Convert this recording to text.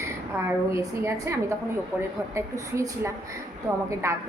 আর ও এসে গেছে, আমি তখন ওই ওপরের ঘরটা একটু শুয়েছিলাম, তো আমাকে ডাক।